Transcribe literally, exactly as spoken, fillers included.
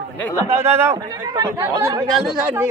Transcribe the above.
हजुर निकाल्दैछ।